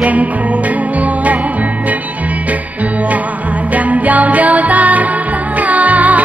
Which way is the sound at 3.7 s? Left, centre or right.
Right.